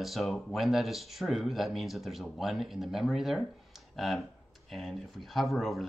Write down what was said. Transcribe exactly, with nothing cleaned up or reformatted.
So when that is true, that means that there's a one in the memory there. Um, and if we hover over